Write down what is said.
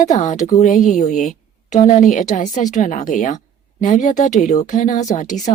တာတကူရဲရည်ရွရင်တော်လန်လေးအတိုင်းဆက်ထွက်လာခဲ့ရာနန်းပြတ်သက်တွေလိုခမ်းနားစွာတိဆောက်။